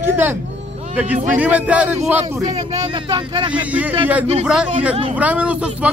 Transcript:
Ден да ги смениме тези регулатори. И едновременно с това.